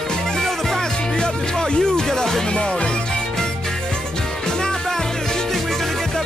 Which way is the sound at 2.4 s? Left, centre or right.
Left.